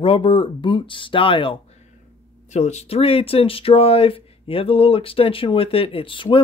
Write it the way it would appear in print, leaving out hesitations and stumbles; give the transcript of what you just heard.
Rubber boot style. So it's 3/8 inch drive. You have the little extension with it. It